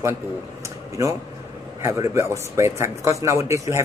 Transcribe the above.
Want to have a little bit of spare time because nowadays you have.